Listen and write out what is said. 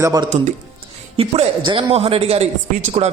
నిలబడుతుంది. ఇప్పుడే జగన్మోహన్ రెడ్డి గారి స్పీచ్ కూడా.